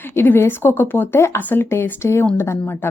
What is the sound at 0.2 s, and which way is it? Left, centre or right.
A woman's voice, left.